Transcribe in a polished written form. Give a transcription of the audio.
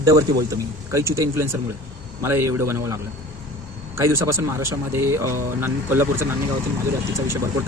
मुद्द्यावरती बोलतो मी. काही चुत्या इन्फ्लुएन्सरमुळे मला हे व्हिडिओ बनवावं लागलं. काही दिवसापासून महाराष्ट्रामध्ये कोल्हापूरच्या नांदणी गावातील माधुरी हत्तीचा विषय भरपूर.